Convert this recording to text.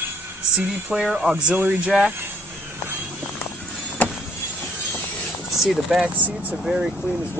CD player, auxiliary jack. See, the back seats are very clean as